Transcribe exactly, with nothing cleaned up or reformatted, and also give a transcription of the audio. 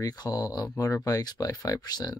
Recall of motorbikes by five percent.